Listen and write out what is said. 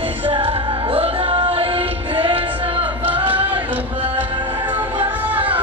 Toda a igreja vai louvar.